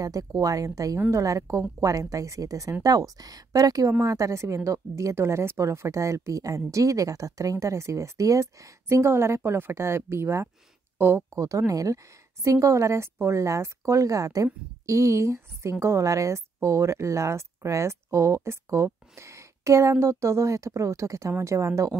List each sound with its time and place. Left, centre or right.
0.0 s speech: right
2.8 s speech: right
11.3 s speech: right